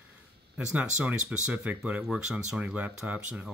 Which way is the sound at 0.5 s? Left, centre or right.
Right.